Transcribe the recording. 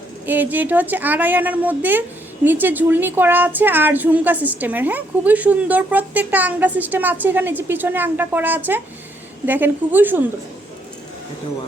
এই যে এটা হচ্ছে 2.5 আনার মধ্যে নিচে ঝুলনি করা আছে আর ঝুমকা সিস্টেমের। হ্যাঁ, খুবই সুন্দর। প্রত্যেকটা আংটা সিস্টেম আছে এখানে, যে পিছনে আংটা করা আছে দেখেন, খুবই সুন্দর। এটা।